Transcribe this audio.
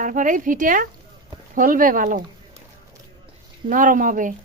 তারপরেই পিঠে ফলবে, ভালো নরম হবে।